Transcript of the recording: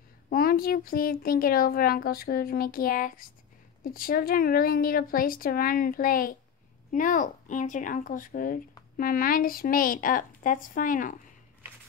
"Won't you please think it over, Uncle Scrooge?" Mickey asked. "The children really need a place to run and play." "No," answered Uncle Scrooge. "My mind is made up. That's final."